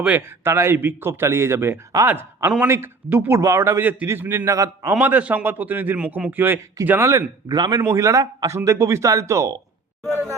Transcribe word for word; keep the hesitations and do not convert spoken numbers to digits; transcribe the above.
হবে তারা এই বিক্ষোভ চালিয়ে যাবে। আজ আনুমানিক দুপুর বারোটা বেজে তিরিশ মিনিট নাগাদ আমাদের সংবাদ প্রতিনিধির মুখোমুখি হয়ে কি জানালেন গ্রামের মহিলারা, আসুন দেখবো বিস্তারিত।